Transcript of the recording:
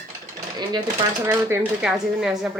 ઇન્ડિયાથી parcel આવ્યું તો એમ થયું કે આજે ને આજે આપણે.